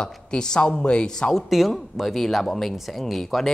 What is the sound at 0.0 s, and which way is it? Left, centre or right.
A man's voice, centre.